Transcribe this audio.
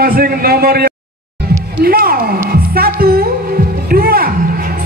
Masing nomor 0 1 2.